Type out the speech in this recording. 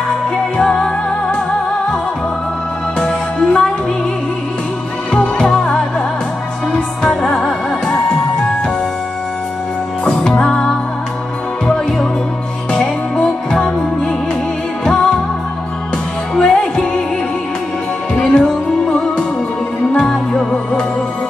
사랑해요. 날 믿고 따라준 사랑 고마워요. 행복합니다. 왜 이리 눈물이 나요.